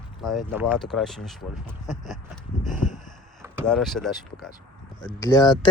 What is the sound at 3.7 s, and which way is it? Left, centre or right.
Speech, centre.